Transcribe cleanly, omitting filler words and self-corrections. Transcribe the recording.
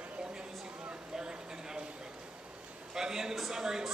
Formulas you learned in algebra. By the end of summer, you'll